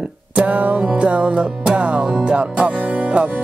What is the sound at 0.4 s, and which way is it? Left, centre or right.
Music, right.